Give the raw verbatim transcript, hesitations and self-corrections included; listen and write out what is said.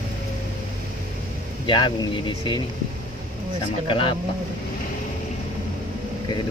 Jagung di sini sama kelapa. Kehidupan.